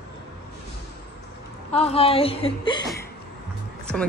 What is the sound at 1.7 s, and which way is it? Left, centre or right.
A woman's voice, left.